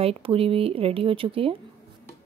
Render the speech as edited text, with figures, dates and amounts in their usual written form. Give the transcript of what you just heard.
White पूरी भी ready हो चुकी है।